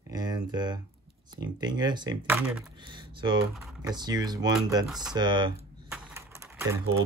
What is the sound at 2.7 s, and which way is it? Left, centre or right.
Speech, centre.